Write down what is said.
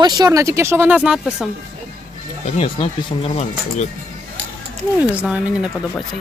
Ось чорна, тільки що вона з надписом. Так нет, с надписом нормально пойдет. Ну, я не знаю, мені не подобається.